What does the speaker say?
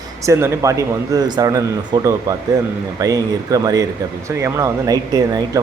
சேர்ந்தோடனே பாட்டியம்மா வந்து சரவணன் ஃபோட்டோவை பார்த்து, பையன் இங்கே இருக்கிற மாதிரியே இருக்குது அப்படின்னு சொல்லி யமுனா வந்து நைட்டில்.